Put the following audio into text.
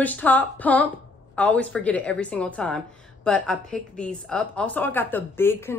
Smushtop pump. I always forget it every single time, but I picked these up. Also, I got the big